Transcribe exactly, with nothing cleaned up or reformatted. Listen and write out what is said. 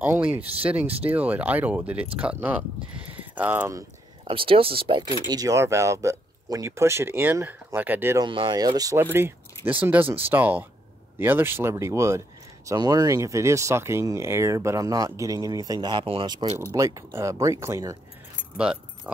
Only sitting still at idle that it's cutting up. Um, I'm still suspecting E G R valve, but when you push it in, like I did on my other Celebrity, this one doesn't stall. The other Celebrity would. So I'm wondering if it is sucking air, but I'm not getting anything to happen when I spray it with brake, uh, brake cleaner. But